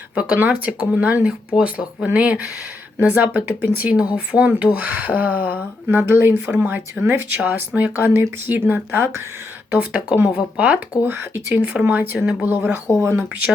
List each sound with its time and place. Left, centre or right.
0.1 s speech: centre
6.1 s speech: right
9.7 s speech: right
11.0 s speech: right
11.6 s speech: centre
12.5 s speech: right
13.0 s speech: right